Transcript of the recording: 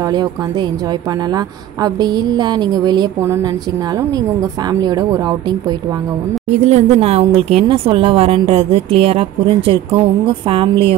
ஜாலியாக உட்காந்து என்ஜாய் பண்ணலாம். அப்படி இல்லை நீங்கள் வெளியே போகணுன்னு நினச்சிங்கனாலும் நீங்கள் உங்கள் ஃபேமிலியோட ஒரு அவுட்டிங் போயிட்டு வாங்க. ஒன்று இதுலேருந்து நான் உங்களுக்கு என்ன சொல்ல வரேன்றது கிளியராக புரிஞ்சிருக்கும். உங்கள் ஃபேமிலியோட.